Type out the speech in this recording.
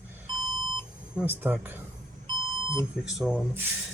Ось так. Зафіксовано.